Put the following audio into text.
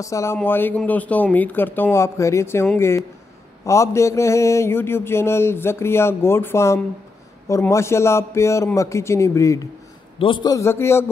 अस्सलाम वालेकुम दोस्तों, उम्मीद करता हूँ आप खैरियत से होंगे। आप देख रहे हैं YouTube channel Zakariya goat farm और माशाल्लाह प्योर मक्खी चीनी ब्रीड। दोस्तों, ज़करिया।